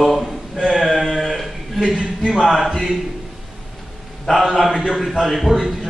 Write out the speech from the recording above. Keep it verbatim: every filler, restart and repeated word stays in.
Eh, legittimati dalla mediocrità dei politici.